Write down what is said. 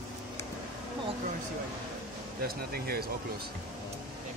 Walk around and see what There's nothing here, it's all closed.